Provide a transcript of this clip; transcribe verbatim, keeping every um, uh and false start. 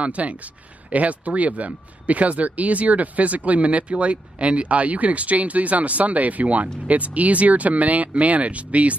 Tanks. It has three of them because they're easier to physically manipulate, and uh, you can exchange these on a Sunday if you want. It's easier to man manage these.